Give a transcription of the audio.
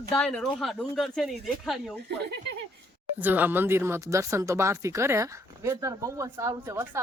બધાને રોહા ડુંગર છે ને એ દેખાડીએ ઉપર. જો આ મંદિરમાં તો દર્શન તો બહારથી કર્યા. વેધર બહુ જ સારું છે, વરસાદ.